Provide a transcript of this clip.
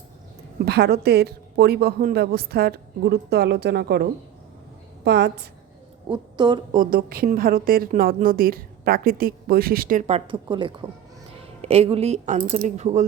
ভারতের পরিবহন ব্যবস্থার গুরুত্ব আলোচনা করো। 5, উত্তর ও দক্ষিণ ভারতের নদ নদীর প্রাকৃতিক বৈশিষ্ট্যের পার্থক্য লেখো। এগুলি আঞ্চলিক ভূগোল।